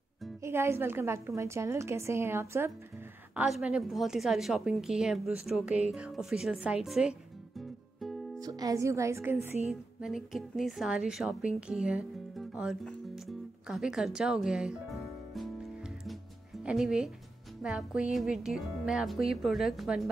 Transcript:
Hey guys, welcome back to my channel. कैसे हैं आप सब? आज मैंने बहुत ही सारी शॉपिंग की है ब्लूस्टो के ऑफिशियल साइट से। So as you guys can see, मैंने कितनी सारी शॉपिंग की है और काफ़ी खर्चा हो गया है। एनीवे, मैं आपको ये प्रोडक्ट वन